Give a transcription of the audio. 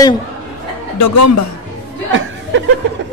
Dogomba.